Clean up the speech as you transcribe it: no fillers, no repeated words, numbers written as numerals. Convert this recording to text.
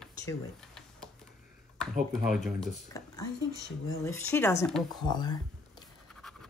To it. And hopefully Holly joins us. I think she will. If she doesn't, we'll call her.